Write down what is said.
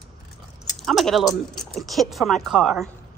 I'm gonna get a little kit for my car.